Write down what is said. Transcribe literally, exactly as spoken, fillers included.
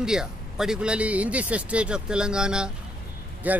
India, particularly in this state of Telangana, they are.